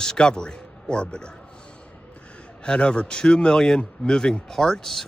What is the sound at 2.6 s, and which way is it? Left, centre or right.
Speech, left.